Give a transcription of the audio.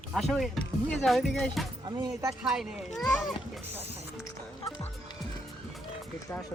আসো, নিয়ে যাও, এদিকে এসো। আমি এটা খাই নি। আসো।